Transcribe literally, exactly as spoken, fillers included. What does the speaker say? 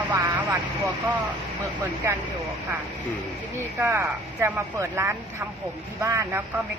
หวาหวาดกลัวก็เหมือนเหมือนกันอยู่ค่ะ อืม ที่นี่ก็จะมาเปิดร้านทำผมที่บ้านแล้วก็ไม่